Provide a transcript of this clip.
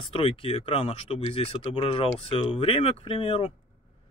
Настройки экрана, чтобы здесь отображалось время, к примеру.